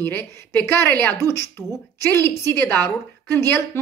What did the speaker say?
Pe care le aduci tu, cel lipsit de daruri, când el nu.